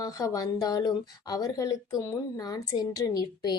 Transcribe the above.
வந்தாலும் அவர்களுக்கு முன் நான் சென்று நிற்பேன்.